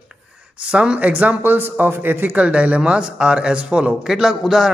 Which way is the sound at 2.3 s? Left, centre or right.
Right.